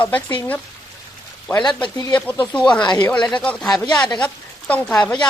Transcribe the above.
วัคซีนครับ ไวรัสแบคทีเรียโปรโตซัวหาเหวอะไรนะก็ถ่ายพยาธินะครับ ต้องถ่ายพยาธิ